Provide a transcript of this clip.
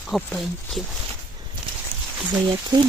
Опеньків, за якими